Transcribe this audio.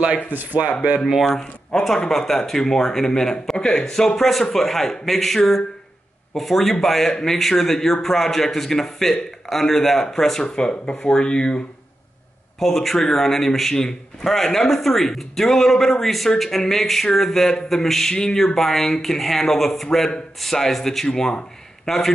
Like this flatbed more. I'll talk about that too more in a minute. Okay, so presser foot height. Make sure before you buy it, make sure that your project is gonna fit under that presser foot before you pull the trigger on any machine. All right, number three, do a little bit of research and make sure that the machine you're buying can handle the thread size that you want. Now, if you're